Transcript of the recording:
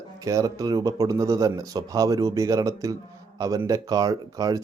Character രൂപപ്പെടുന്നത് തന്നെ. സ്വഭാവ രൂപീകരണത്തിൽ അവന്റെ കാഴ്ച.